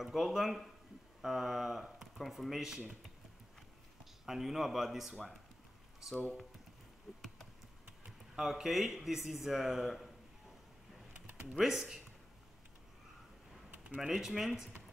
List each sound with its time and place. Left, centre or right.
0.0 s speech: centre
4.0 s speech: centre
5.1 s speech: centre
7.1 s computer keyboard: centre
8.4 s speech: centre
11.5 s speech: centre
13.7 s a sound: right
14.0 s speech: centre